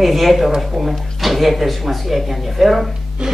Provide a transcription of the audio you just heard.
Ιδιαίτερο, ας πούμε, ιδιαίτερη σημασία και ενδιαφέρον.